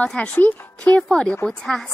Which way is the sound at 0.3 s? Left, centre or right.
Left.